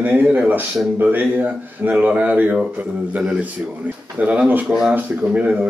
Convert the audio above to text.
L'assemblea nell'orario delle lezioni. Era l'anno scolastico.